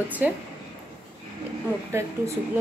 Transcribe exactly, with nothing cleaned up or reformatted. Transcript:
হচ্ছে মুখটা একটু শুকনো।